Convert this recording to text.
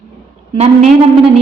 నన్నే నమ్మిన.